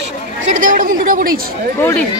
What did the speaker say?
ସେଠି ଦେଖ, ଗୋଟେ ମୁଣ୍ଡଟା ବୁଡେଇଛି। କୋଉଠି?